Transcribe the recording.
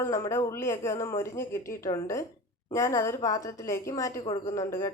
നമ്മുടെ ഉള്ളിയൊക്കെ ഒന്ന് മൊരിഞ്ഞ് കിട്ടിയിട്ടുണ്ട്. ഞാനതൊരു പാത്രത്തിലേക്ക് മാറ്റി കൊടുക്കുന്നുണ്ട് കേട്ടോ.